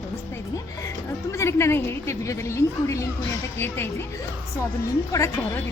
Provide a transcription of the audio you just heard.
ತೋರಿಸ್ತಾ ಇದ್ದೀನಿ. ತುಂಬ ಜನಕ್ಕೆ ನಾನು ಹೇಳಿದ್ದೆ ವಿಡಿಯೋದಲ್ಲಿ, ಲಿಂಕ್ ಕೊಡಿ, ಲಿಂಕ್ ಕೊಡಿ ಅಂತ ಕೇಳ್ತಾ ಇದ್ರಿ. ಸೊ ಅದು ಲಿಂಕ್ ಕೊಡೋಕ್ಕೆ ಬರೋದಿಲ್ಲ.